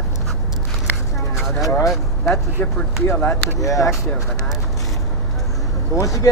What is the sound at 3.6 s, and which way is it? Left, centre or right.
Speech, left.